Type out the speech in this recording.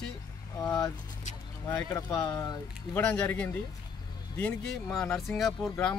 ఇక్కడ ఇవ్వడం జరిగింది. దీనికి మా నర్సింగాపూర్ గ్రామ.